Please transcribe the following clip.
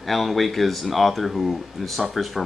Alan Wake is an author who suffers from